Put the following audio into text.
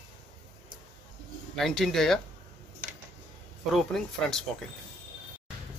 19 dia for opening front pocket.